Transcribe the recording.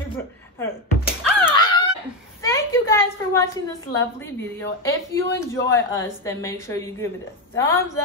Her. Thank you guys for watching this lovely video. If you enjoy us, then make sure you give it a thumbs up.